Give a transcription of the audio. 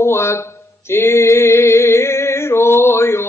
تيرو.